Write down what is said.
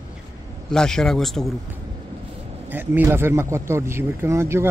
Lascerà questo gruppo. Mila ferma a 14 perché non ha giocato.